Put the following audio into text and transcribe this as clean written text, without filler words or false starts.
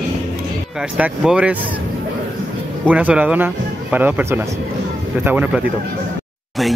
Hashtag pobres. Una sola dona para dos personas. Pero está bueno el platito.